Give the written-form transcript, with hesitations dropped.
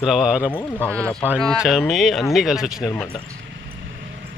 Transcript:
శుక్రవారము, నాగుల పంచమి అన్నీ కలిసి వచ్చినాయి అనమాట.